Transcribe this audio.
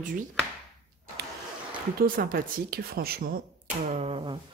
Plutôt sympathique, franchement.